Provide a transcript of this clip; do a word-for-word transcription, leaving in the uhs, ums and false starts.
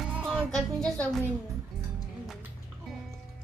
Oh my God, Princess a win.